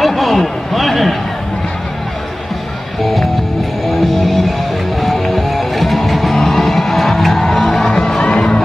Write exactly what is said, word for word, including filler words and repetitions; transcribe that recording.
Oh, man.